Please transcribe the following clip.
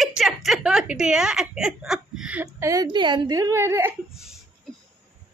चट्टा बैठिया। अरे ध्यान दूर रे।